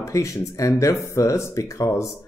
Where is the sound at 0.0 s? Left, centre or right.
Left.